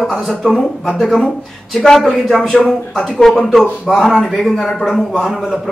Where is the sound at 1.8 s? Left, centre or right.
Centre.